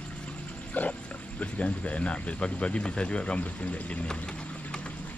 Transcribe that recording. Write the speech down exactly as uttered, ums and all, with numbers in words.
Bersihkan juga enak. Pagi-pagi bisa juga kamu bersihin kayak gini.